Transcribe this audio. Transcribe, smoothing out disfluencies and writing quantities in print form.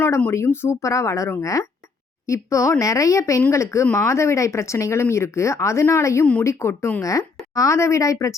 முடியும் சூப்பராக வளருங்க. இப்போ நிறைய பெண்களுக்கு மாதவிடாய் பிரச்சனைகளும் இருக்குது. அதனாலையும் முடி கொட்டுங்க. மாதவிடாய்.